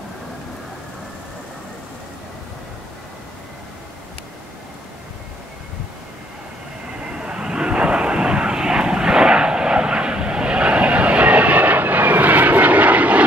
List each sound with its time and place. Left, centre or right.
7.0 s vehicle: right